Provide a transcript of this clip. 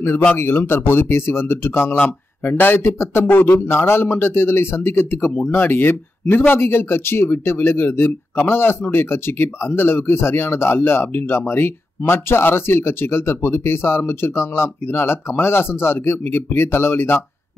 நிர்வாகிகளும் தற்போது பேசி வந்துட்டு இருக்காங்களாம். 2019 நாடாளுமன்ற தேர்தலை சந்திக்கிறதுக்கு முன்னாடியே நிர்வாகிகள் கட்சியை விட்டு விலகுறது கமலஹாசனுடைய கட்சிக்கு அந்த அளவுக்கு சரியானது அல்ல அப்படின்ற மாதிரி மற்ற அரசியல் கட்சிகள் தற்போது பேச ஆரம்பிச்சிருக்காங்களாம். இதனால கமலஹாசன் சாருக்கு மிகப்பெரிய தலைவலி தான்.